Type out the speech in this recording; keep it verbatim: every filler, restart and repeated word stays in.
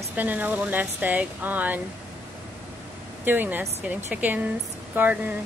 Spending a little nest egg on doing this, getting chickens, garden.